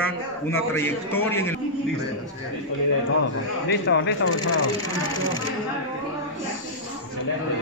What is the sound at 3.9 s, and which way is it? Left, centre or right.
Speech, left.